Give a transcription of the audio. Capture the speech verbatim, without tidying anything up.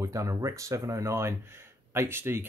We've done a Rec seven oh nine H D.